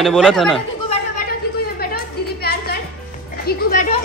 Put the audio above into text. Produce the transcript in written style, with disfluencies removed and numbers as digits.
मैंने बोला था ना। कीकू बैठो, बैठो, कीकू यहाँ बैठो, दीदी प्यार कर, कीकू बैठो।